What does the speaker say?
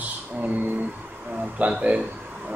Un plantel.